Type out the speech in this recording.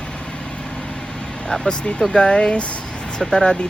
Tapos dito guys, so tara dito.